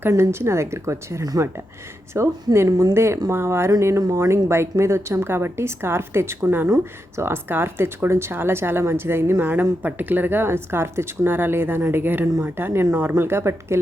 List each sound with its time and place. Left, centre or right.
0.1 s speech: right
1.2 s speech: right
2.1 s speech: right